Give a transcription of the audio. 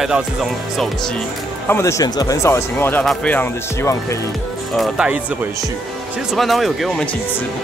带到这种手机，他们的选择很少的情况下，他非常的希望可以带一支回去。其实主办单位有给我们几支，不